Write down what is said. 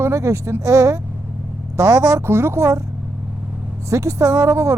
Öne geçtin. Daha var, kuyruk var. 8 tane araba var.